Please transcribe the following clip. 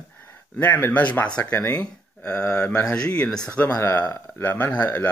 نعمل مجمع سكني. المنهجية اللي نستخدمها.